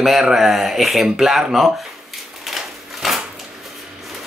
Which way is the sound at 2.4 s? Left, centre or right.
Centre.